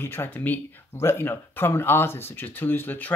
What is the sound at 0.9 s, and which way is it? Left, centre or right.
Speech, left.